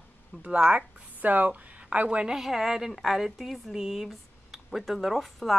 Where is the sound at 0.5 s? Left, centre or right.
Right.